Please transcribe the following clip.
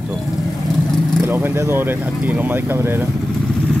De los vendedores aquí en Loma de Cabrera.